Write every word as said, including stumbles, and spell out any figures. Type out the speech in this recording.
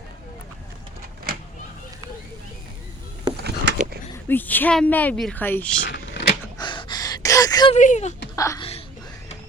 Mükemmel bir kayış. Kalkamıyor.